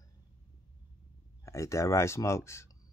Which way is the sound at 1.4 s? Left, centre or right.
Centre.